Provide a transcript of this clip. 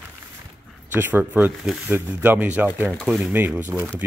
Just for the dummies out there, including me, who's a little confused.